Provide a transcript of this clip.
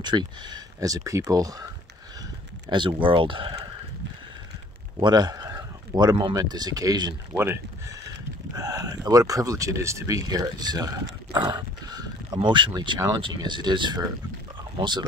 Country, as a people, as a world. What a momentous occasion. What a privilege it is to be here. As emotionally challenging as it is for most of